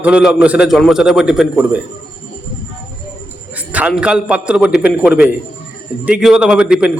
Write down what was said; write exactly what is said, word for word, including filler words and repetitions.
ধনুলগ্ন, সেটা জন্মচারের উপর ডিপেন্ড করবে, স্থানকাল পাত্রের উপর ডিপেন্ড করবে, ডিগ্রিগতভাবে ডিপেন্ড।